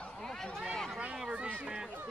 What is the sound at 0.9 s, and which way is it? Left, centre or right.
Speech, centre.